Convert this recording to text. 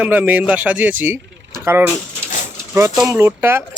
আমরা মেইন বার সাজিয়েছি, কারণ প্রথম লোডটা।